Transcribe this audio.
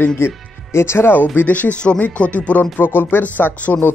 Ringgit. এছাড়াও বিদেশি শ্রমিক ক্ষতিপূরণ প্রকল্পের সাক্সো।